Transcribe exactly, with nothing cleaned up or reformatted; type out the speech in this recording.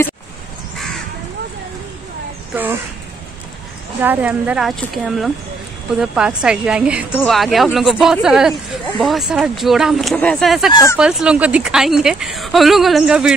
तो जा रहे हैं अंदर, आ चुके हैं हम लोग, उधर पार्क साइड जाएंगे। तो आगे आप लोगों को बहुत सारा बहुत सारा जोड़ा, मतलब ऐसा ऐसा कपल्स लोगों को दिखाएंगे हम लोगों को।